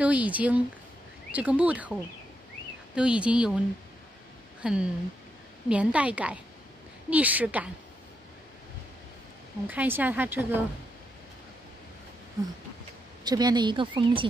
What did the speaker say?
都已经这个木头都已经有很年代感、历史感。我们看一下它这个，这边的一个风景。